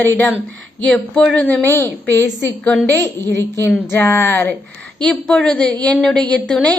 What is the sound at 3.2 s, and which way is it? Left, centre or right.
Speech, right.